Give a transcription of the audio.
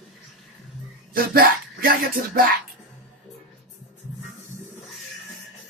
To the back! We gotta get to the back!